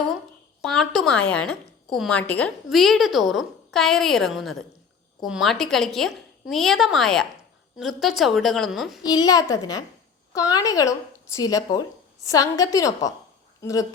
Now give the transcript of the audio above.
പാട്ടുമായാണ് കുമ്മാട്ടികൾ വീട് തോറും കയറിയിറങ്ങുന്നത്. കുമ്മാട്ടിക്കളിക്ക് നിയതമായ നൃത്തച്ചുവടുകളൊന്നും ഇല്ലാത്തതിനാൽ കാണികളും ചിലപ്പോൾ സംഘത്തിനൊപ്പം നൃത്തം.